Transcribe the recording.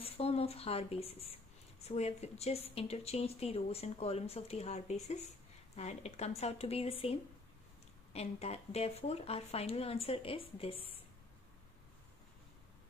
Transform of Haar basis. So we have just interchanged the rows and columns of the Haar basis and it comes out to be the same, and that therefore our final answer is this.